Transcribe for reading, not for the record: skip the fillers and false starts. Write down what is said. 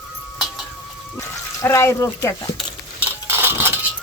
राय रोग त्याचा.